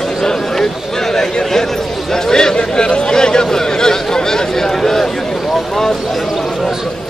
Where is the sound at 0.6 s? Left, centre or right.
Centre.